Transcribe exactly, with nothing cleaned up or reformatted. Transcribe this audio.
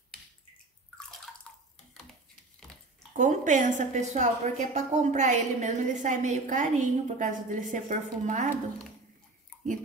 Compensa, pessoal, porque pra comprar ele mesmo ele sai meio carinho, por causa dele ser perfumado.